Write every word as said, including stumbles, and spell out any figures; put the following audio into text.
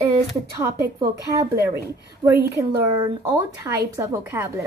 Is the topic vocabulary, where you can learn all types of vocabulary.